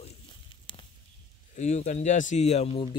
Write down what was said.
You can just see I'm.